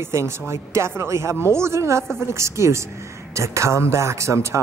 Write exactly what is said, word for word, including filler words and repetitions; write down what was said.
So I definitely have more than enough of an excuse to come back sometime.